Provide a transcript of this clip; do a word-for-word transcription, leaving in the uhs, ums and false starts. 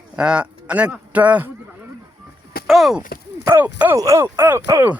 অনেকটা। ও ও ও ও ও ও।